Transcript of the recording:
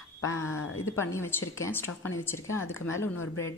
இது பண்ணி வச்சுருக்கேன், ஸ்டஃப் பண்ணி வச்சுருக்கேன். அதுக்கு மேலே இன்னொரு ப்ரெட்.